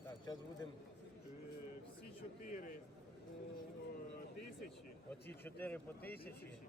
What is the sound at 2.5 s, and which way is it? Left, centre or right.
Speech, left.